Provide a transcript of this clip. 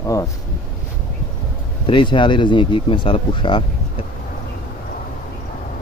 Ó, três realeiras aqui começaram a puxar.